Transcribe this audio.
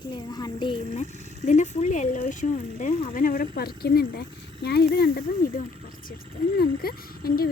Hunt ചെയ്യുന്നത്. ഇതിന്റെ full യെല്ലോയിഷും ഉണ്ട്. അവനവിടെ പറിക്കുന്നുണ്ട്. ഞാൻ ഇത് കണ്ടപ്പം ഇത് കൊണ്ട് പറിച്ചെടുത്തു. ഇനി നമുക്ക് എന്റെ.